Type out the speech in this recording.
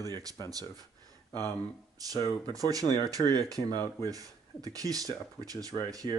Expensive. But fortunately, Arturia came out with the KeyStep, which is right here.